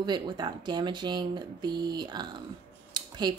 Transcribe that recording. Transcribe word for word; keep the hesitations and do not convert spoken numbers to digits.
It without damaging the um, paper.